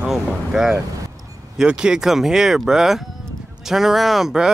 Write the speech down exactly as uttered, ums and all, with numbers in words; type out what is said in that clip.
Oh my God. Your kid come here, bruh. Turn around, bruh.